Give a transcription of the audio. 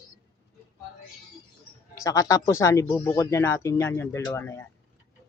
Sa katapusan, ibubukod na natin yan, yung dalawa na yan.